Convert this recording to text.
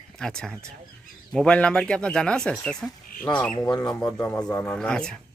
আচ্ছা আচ্ছা, mobile number কি আপনার জানা আছে চাচা? না, মোবাইল নাম্বারটা আমার জানা নাই। আচ্ছা।